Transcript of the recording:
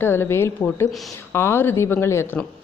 அதில் வேல் போட்டு 6 தீபங்கள் ஏற்றணும்.